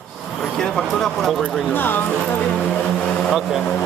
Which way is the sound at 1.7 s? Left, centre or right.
Left.